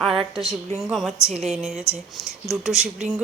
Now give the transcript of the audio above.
আর একটা শিবলিঙ্গ আমার ছেলে এনে গেছে। দুটো শিবলিঙ্গ।